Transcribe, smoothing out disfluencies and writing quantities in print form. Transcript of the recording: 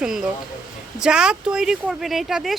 সুন্দর। যা তৈরি করবেন এটা দিয়ে।